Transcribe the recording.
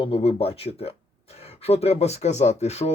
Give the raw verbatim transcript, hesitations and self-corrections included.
Ви бачите. Що треба сказати? Що